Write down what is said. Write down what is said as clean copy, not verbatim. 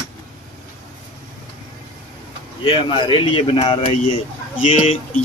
ये हमारे लिए बना रही है ये।